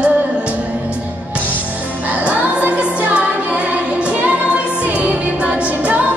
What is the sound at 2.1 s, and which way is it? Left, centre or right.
Music, right.